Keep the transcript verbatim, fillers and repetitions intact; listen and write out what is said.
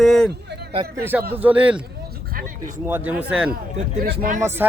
একত্রিশ আব্দুল জলিল। বত্রিশ মোয়াজ্জেম হোসেন। তেত্রিশ মোহাম্মদ।